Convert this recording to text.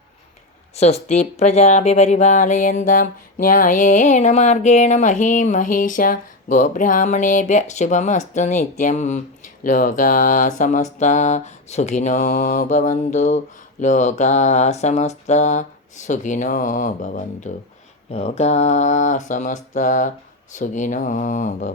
സ്വസ്തി പ്രജാഭ്യ പരിപാലയന്താം ന്യായേണ മാർഗേണ മഹീം മഹീഷ. ഗോബ്രാഹ്മണേഭ്യ ശുഭമസ്തു നിത്യം. ലോകാ സമസ്ത സുഖിനോ ഭവന്തു. ലോകാ സമസ്ത സുഖിനോ ഭവന്തു. ലോകാ സമസ്ത സുഖിനോ ഭവന്തു.